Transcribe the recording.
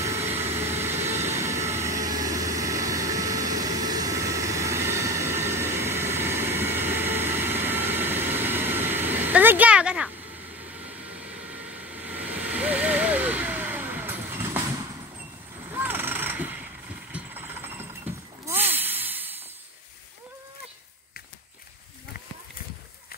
Tadi gak thâo.